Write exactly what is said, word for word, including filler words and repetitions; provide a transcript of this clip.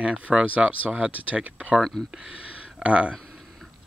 And it froze up, so I had to take it apart and uh,